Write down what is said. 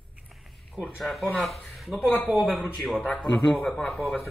Kurczę, ponad połowę wróciło, tak? Ponad połowę z